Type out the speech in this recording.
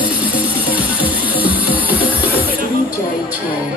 DJ Che.